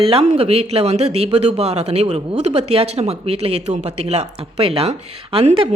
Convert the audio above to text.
எல்லாம் உங்கள் வீட்டில் வந்து தீபதூப ஆராதனை ஒரு ஊதுபத்தியாச்சும் நம்ம வீட்டில் ஏற்றுவோம் பார்த்தீங்களா? அப்போ எல்லாம் அந்த